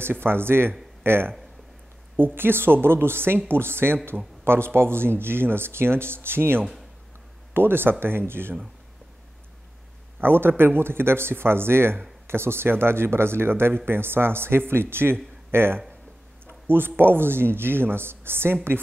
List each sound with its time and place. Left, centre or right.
0.0 s speech: right
10.2 s speech: right